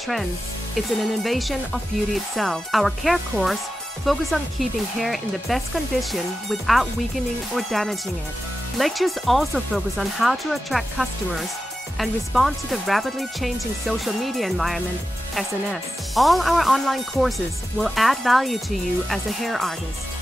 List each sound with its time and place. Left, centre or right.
0.7 s speech: centre